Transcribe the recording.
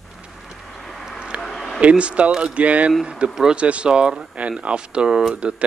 Install again the processor, and after the